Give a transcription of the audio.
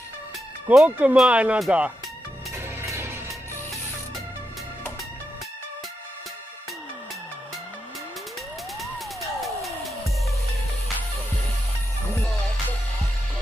Gucke mal einer da.